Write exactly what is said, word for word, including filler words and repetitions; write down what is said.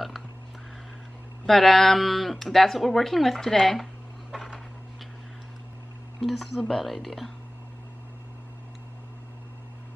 But um, that's what we're working with today. This is a bad idea.